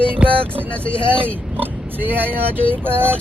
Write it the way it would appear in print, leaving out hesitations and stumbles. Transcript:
Joy Box, na say hi. Say hi, mga Joy Box.